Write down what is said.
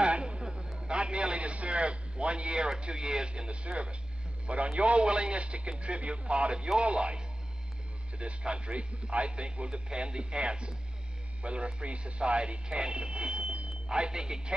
Not merely to serve 1 year or 2 years in the service, but on your willingness to contribute part of your life to this country, I think will depend the answer whether a free society can compete. I think it can.